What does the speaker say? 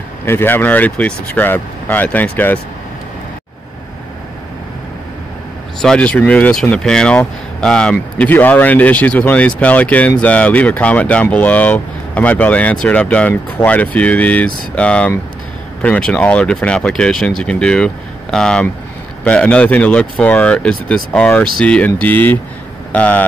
And if you haven't already, please subscribe. All right, thanks guys. So I just removed this from the panel. If you are running into issues with one of these Pelicans, leave a comment down below. I might be able to answer it. I've done quite a few of these, pretty much in all their different applications you can do. But another thing to look for is that this R, C, and D.